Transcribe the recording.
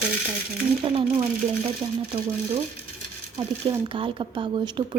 ನಂತರ ನಾನು ಒಂದು ಬ್ಲೆಂಡರ್ ಜಾರ್ನ ತೊಗೊಂಡು ಅದಕ್ಕೆ ಒಂದು ಕಾಲು ಕಪ್ ಆಗುವಷ್ಟು.